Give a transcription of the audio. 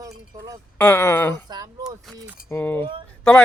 ตัวละ เออเออ 3 โล 4 แต่ว่า